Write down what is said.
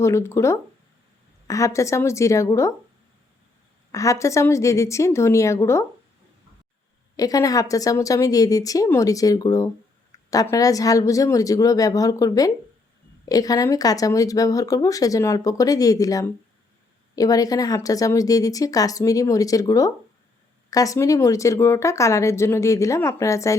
হলুদ গুঁড়ো, হাফ চা চামচ জিরা গুঁড়ো, হাফ চা চামচ দিয়ে দিচ্ছি ধনিয়া গুঁড়ো। এখানে হাফ চা চামচ আমি দিয়ে দিচ্ছি মরিচের গুঁড়ো। তো আপনারা ঝাল বুঝে মরিচের গুঁড়ো ব্যবহার করবেন। এখানে আমি কাঁচা মরিচ ব্যবহার করব, সেজন্য অল্প করে দিয়ে দিলাম। এবার এখানে হাফ চা চামচ দিয়ে দিচ্ছি কাশ্মীরি মরিচের গুঁড়ো। কাশ্মীরি মরিচের গুঁড়োটা কালারের জন্য দিয়ে দিলাম, আপনারা চাইলে।